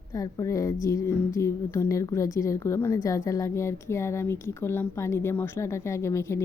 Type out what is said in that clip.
তারপরে ধনের গুঁড়া, জিরের গুঁড়া, মানে যা যা লাগে আর কি। আর আমি কি করলাম, পানি দিয়ে মশলাটাকে আগে মেখে।